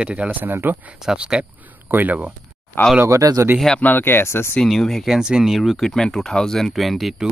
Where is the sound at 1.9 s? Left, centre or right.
Right.